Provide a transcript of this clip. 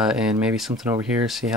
And maybe something over here, see how